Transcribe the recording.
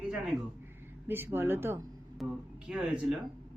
কি জানে গো? বেশ বলো তো। তো কি হয়েছিল?